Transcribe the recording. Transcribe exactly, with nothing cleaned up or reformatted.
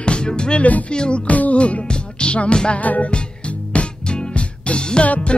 You really feel good about somebody, but nothing.